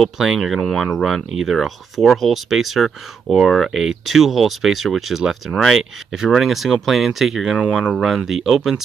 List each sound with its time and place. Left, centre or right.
0.0 s speech: centre
7.8 s speech: right
8.3 s speech: centre